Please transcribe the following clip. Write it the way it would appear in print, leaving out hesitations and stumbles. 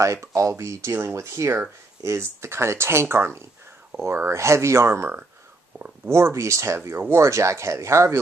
Type I'll be dealing with here is the kind of tank army, or heavy armor, or Warbeast heavy, or Warjack heavy, however you